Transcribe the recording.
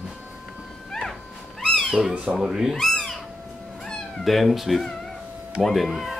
So in summary, dams with more than